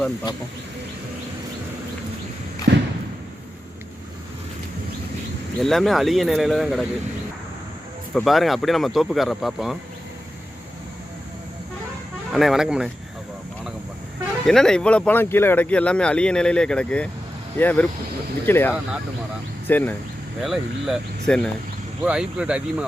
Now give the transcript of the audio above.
பார்ப்போம். எல்லாமே அழிய நிலையில தான் கிடக்கு. இப்போ பாருங்கள், அப்படியே நம்ம தோப்புக்காரரை பார்ப்போம். அண்ணே வணக்கம்ண்ணே. வணக்கம். என்னண்ணே இவ்வளோ பழம் கீழே கிடக்கு, எல்லாமே அழிய நிலையிலே கிடக்கு, ஏன் விற்கலையா? நாட்டு மரம். சரிண்ணே. விலை இல்லை. சரிண்ணே. பூரா ஹைப்ரிட் அதிகமாக.